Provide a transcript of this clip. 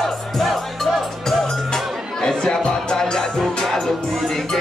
Essa é a batalha do galo e ninguém.